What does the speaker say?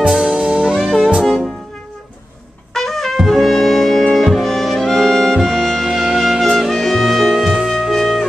(no speech)